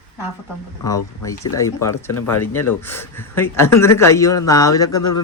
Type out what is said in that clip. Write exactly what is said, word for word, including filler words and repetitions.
നാപ്പത്തൊമ്പത്. ആ, മനസ്സിലായി. പടച്ചനെ പടിഞ്ഞല്ലോ. അതെന്തിനാ കയ്യോ നാവിലൊക്കെ?